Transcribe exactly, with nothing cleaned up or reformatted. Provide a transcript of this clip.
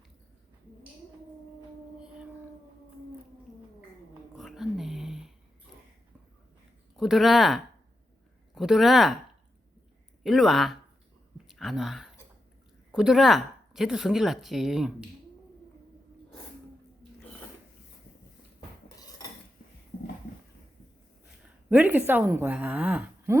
큰일 났네. 고돌아, 고돌아, 일로 와. 안 와. 고돌아, 쟤도 성질 났지. 왜 이렇게 싸우는 거야? 응?